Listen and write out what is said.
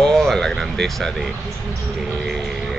La grandeza de